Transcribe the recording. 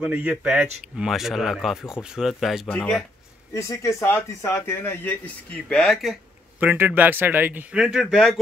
ने ये पैच माशाल्लाह काफी खूबसूरत पैच बना हुआ है। इसी के साथ ही साथ है ना ये इसकी बैक है, printed back side आएगी, प्रिंटेड बैक।